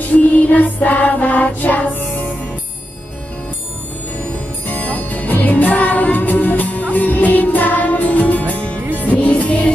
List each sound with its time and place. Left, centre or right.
0.1 s music: left
4.6 s music: left